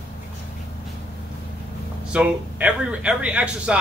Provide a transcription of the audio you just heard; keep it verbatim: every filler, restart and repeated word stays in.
So every, every exercise.